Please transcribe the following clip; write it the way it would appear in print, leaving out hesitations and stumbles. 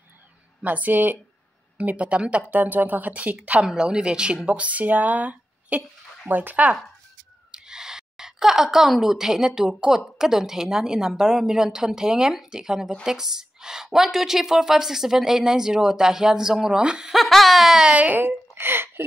Mahse mipa tam tak tan chuan kha kha thik tham lo ni ve thin bawk sia hi buaithlak. Ka account luh theihna tur code ka dawn theih nan i number min rawn thawn thei ang em tih khan a va text 123456789 0 tah hian zawng rawh.